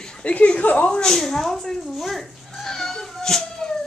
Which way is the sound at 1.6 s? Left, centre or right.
Centre.